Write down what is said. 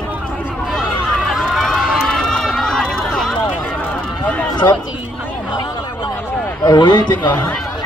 ครับ โอ้ยจริงเหรอ?